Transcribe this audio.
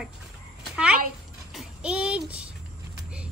Height, age.